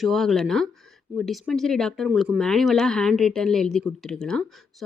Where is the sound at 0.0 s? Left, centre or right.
Centre.